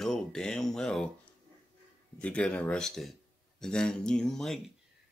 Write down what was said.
Know damn well you're getting arrested. And then you might.